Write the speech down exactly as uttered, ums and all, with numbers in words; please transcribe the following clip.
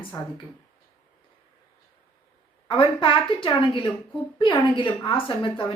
സാധിക്കും. അവൻ പാക്കറ്റ് ആണെങ്കിലും കുപ്പിയാണെങ്കിലും ആ സമയത്ത് അവൻ.